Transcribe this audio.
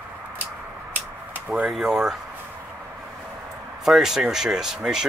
where your fire extinguisher is. Make sure